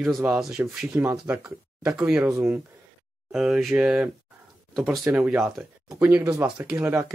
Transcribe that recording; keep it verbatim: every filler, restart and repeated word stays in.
Z vás, že všichni máte tak, takový rozum, eh, že to prostě neuděláte. Pokud někdo z vás taky hledá.